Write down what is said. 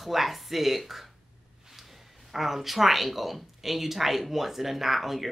Classic triangle, and you tie it once in a knot on your